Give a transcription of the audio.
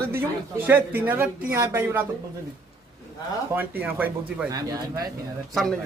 দিয়ুম, সে 3000 টিঁয়া ভাইয়র আতত বুঝাই দি। হন টিঁয়া ফাই বুঝি পাই। সামনে।